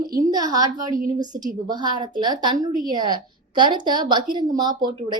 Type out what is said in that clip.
இந்த Harvard university விவகாரத்துல தன்னுடைய கருத்தை பகிரங்கமா போட்டு.